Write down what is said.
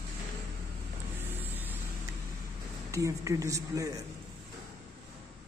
TFT display.